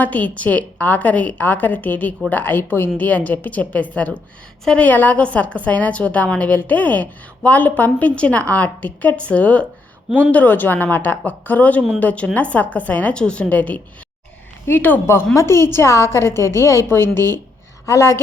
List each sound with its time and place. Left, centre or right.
0.0 s a woman's voice: centre
10.1 s speech: centre
10.3 s a woman's voice: left